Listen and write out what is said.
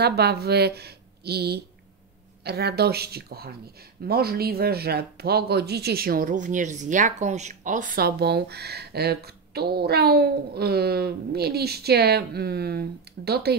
Zabawy i radości, kochani. Możliwe, że pogodzicie się również z jakąś osobą, którą mieliście do tej